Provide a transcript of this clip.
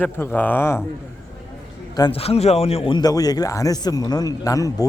대표가 그러니까 항저우이 온다고 얘기를 안 했으면은 나는 못.